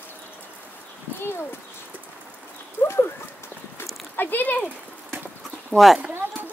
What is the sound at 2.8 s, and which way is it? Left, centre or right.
Horse, left.